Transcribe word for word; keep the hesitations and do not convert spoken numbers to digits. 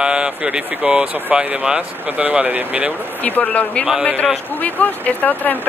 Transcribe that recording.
Frigoríficos, sofás y demás, ¿cuánto le vale? ¿diez mil euros? Y por los mismos metros Madre mía. Cúbicos, esta otra empresa.